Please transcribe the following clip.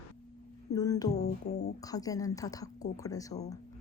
눈도 오고 가게는 다 닫고 그래서.